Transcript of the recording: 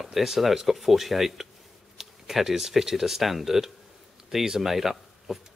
This, although it's got 48 caddies fitted as standard, these are made up of